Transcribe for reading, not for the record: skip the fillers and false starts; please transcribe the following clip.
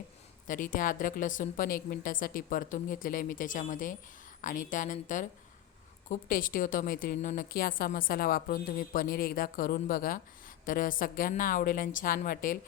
तर इथे अद्रक लसूण पण 1 मिनटासाठी परतून घेतलेलं आहे मी त्याच्यामध्ये. आणि त्यानंतर खूप टेस्टी होतं मैत्रिणींनो, नक्की असा मसाला वापरून तुम्ही पनीर एकदा करून बघा, तर सगळ्यांना आवडेल आणि छान वाटेल.